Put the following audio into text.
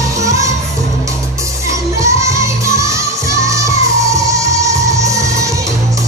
And make a change.